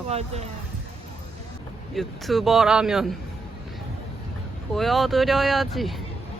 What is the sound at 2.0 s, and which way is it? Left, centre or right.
Speech, centre.